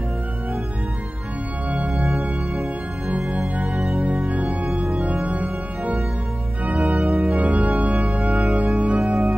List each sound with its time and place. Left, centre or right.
2.0 s music: centre
3.1 s music: right
6.6 s organ: right
7.7 s music: right